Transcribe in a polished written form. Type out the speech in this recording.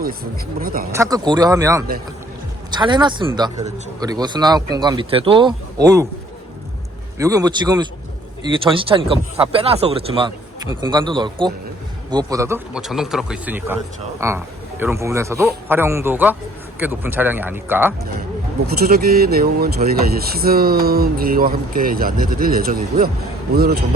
있어서는 충분하다. 차급 고려하면 네. 잘 해놨습니다. 그렇죠. 그리고 수납 공간 밑에도 어유 여기 뭐 지금 이게 전시차니까 다 빼놔서 그렇지만 공간도 넓고 무엇보다도 뭐 전동 트렁크 있으니까 그렇죠. 이런 부분에서도 활용도가 꽤 높은 차량이 아닐까. 네. 뭐 구체적인 내용은 저희가 이제 시승기와 함께 이제 안내드릴 예정이고요. 오늘은 전반.